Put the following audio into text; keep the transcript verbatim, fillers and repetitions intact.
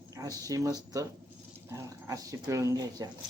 अशी मस्त अशी पिळून घ्यायची आता.